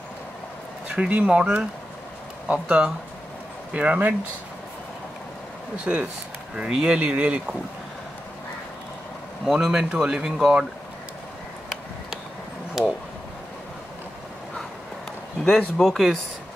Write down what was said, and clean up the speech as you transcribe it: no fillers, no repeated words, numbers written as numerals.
3D model of the pyramids. This is really, really cool. Monument to a Living God. Whoa. This book is